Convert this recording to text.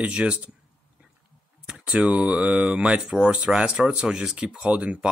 It's just to made forced restart, so just keep holding.